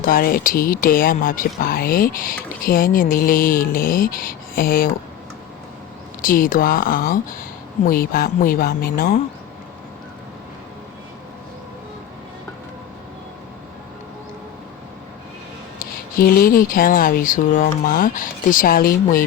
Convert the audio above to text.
သွားတဲ့အထိတည်ရမှာဖြစ်ပါတယ်။ဒီခရမ်းချဉ်သီးလေးလည်းကြည်သွားအောင်မှွေပါမယ်နော်။ရေလေးတွေခမ်းလာပြီဆိုတော့မှတခြားလေးမှွေ။